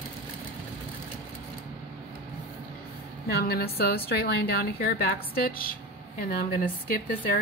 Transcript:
Now I'm going to sew a straight line down to here, back stitch, and then I'm going to skip this area.